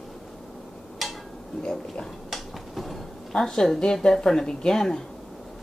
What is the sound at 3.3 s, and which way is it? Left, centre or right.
Speech, centre.